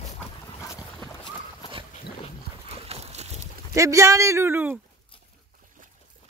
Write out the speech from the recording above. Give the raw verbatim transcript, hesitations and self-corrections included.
C'est bien les loulous.